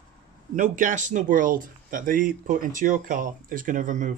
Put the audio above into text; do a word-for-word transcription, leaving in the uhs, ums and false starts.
No gas in the world that they put into your car is gonna remove.